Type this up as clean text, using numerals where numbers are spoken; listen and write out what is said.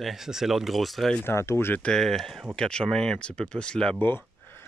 Ça, c'est l'autre grosse trail. Tantôt, j'étais au quatre chemins un petit peu plus là-bas.